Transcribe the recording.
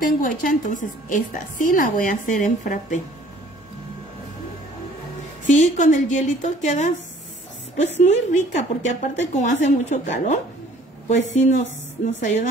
Tengo hecha, entonces esta sí la voy a hacer en frappé. Sí, con el hielito queda pues muy rica, porque aparte como hace mucho calor, pues sí nos ayuda.